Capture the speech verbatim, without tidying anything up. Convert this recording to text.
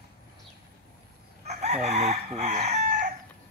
ហើយមេពូជ។